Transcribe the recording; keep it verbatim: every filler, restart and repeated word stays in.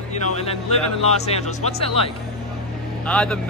You know, and then living in Los Angeles. What's that like? Uh, the